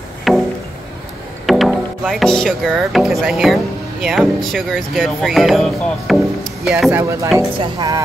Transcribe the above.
Like sugar, because I hear, yeah, sugar is good for you. Yes, I would like to have.